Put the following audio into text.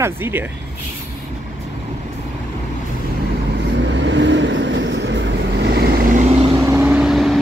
Brasília.